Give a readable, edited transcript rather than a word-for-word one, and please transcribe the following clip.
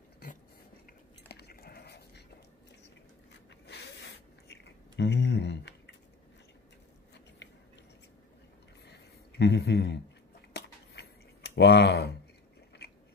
와.